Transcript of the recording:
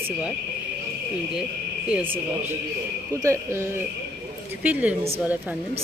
Var. Böyle beyazı var. Burada küpelilerimiz var efendim.